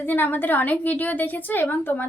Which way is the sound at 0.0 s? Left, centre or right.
Left.